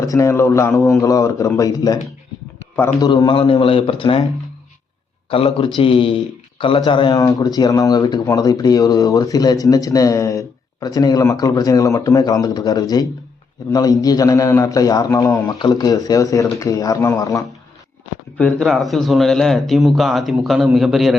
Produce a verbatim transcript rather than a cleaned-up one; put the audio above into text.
பிரச்சனைகளில் உள்ள அனுபவங்களோ அவருக்கு ரொம்ப இல்லை. பரந்தூர் விமான நிலைய பிரச்சனை, கள்ளக்குறிச்சி கள்ளச்சாராயம் குடித்து இறந்தவங்க வீட்டுக்கு போனது, இப்படி ஒரு ஒரு சில சின்ன சின்ன பிரச்சனைகளை, மக்கள் பிரச்சனைகளை மட்டுமே கலந்துக்கிட்டு இருக்காரு விஜய். இருந்தாலும் இந்திய ஜனநாயக நாட்டில் யாருனாலும் மக்களுக்கு சேவை செய்கிறதுக்கு யாருனாலும் வரலாம். இப்போ இருக்கிற அரசியல் சூழ்நிலையில் திமுக அதிமுகன்னு மிகப்பெரிய.